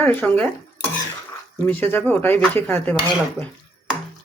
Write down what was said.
এর সঙ্গে মিশে যাবে, ওটাই বেশি খাইতে ভালো লাগবে।